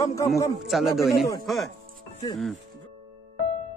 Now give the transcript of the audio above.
ꯑꯃꯨꯛ ꯆꯠꯂꯗꯣꯏꯅꯦ꯫